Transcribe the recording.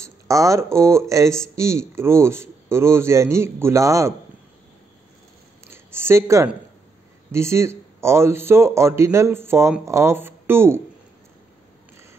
ROSE, rose, rose यानी गुलाब। Second, this is also ordinal form of two.